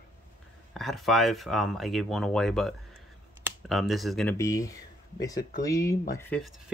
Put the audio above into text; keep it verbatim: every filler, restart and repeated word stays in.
I had five. Um, I gave one away, but um, this is gonna be basically my fifth.